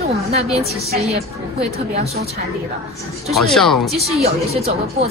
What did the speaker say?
我们那边其实也不会特别要收彩礼了，就是好像即使有也是走个过。